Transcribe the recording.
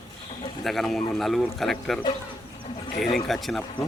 ఇంతకన్నా ముందు నలుగురు కలెక్టర్ ట్రైనింగ్కి వచ్చినప్పుడు.